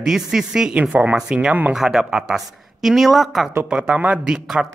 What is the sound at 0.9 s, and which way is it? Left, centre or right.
A woman's voice, right.